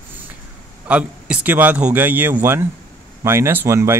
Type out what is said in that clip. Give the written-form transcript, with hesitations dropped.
अब इसके बाद हो गया ये 1 माइनस 1 बाई।